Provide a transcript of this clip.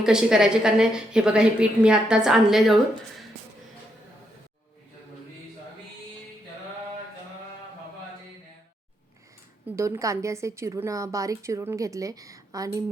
कशी करायची, कारण हे बघा, हे पीठ मी आत्ताच आणलं आहे दळून. दोन कांदे असे चिरून, बारीक चिरून घेतले आणि.